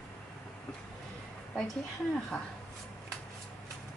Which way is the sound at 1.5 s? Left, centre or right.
Centre.